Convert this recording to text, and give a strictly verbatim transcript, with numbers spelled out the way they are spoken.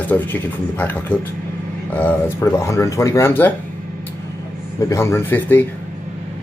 Leftover chicken from the pack I cooked. Uh, it's probably about a hundred and twenty grams there, maybe a hundred and fifty.